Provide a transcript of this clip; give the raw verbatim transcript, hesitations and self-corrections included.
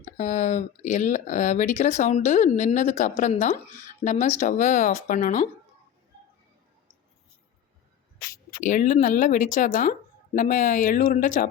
L வெடிக்கிற sound நின்னதுக்கு அப்புறம்தான் நம்ம ஸ்டவ்வை ஆஃப் பண்ணணும். எள்ளு நல்லா வெடித்தாதான் நம்ம எள்ளு உருண்டை சாப்.